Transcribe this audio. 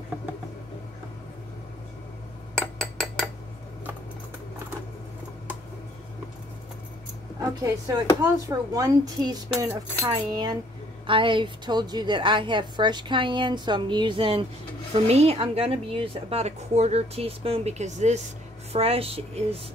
Okay, so it calls for 1 teaspoon of cayenne. I've told you that I have fresh cayenne, so I'm using, for me, I'm going to use about a quarter teaspoon because this fresh is